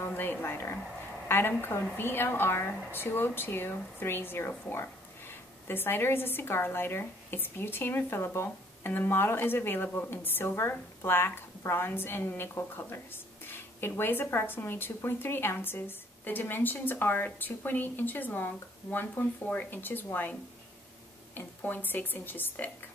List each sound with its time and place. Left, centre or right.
0.0 s a woman's voice: left
21.4 s a woman's voice: left